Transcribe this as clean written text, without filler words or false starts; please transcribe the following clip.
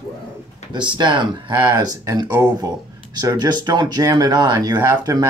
The stem has an oval, so just don't jam it on. You have to